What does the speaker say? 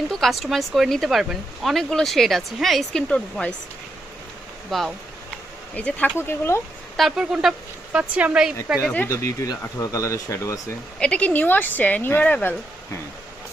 কিন্তু কাস্টমাইজ করে নিতে পারবেন। অনেকগুলো শেড আছে, হ্যাঁ, skin tone wise. বাও, এই যে থাকুক এগুলো। তারপর কোনটা পাচ্ছি আমরা এই প্যাকেজে? একটা হুদা বিউটির 18 কালারের শ্যাডো আছে। এটা কি নিউ আসছে, নিউ অ্যারাইভাল? হ্যাঁ।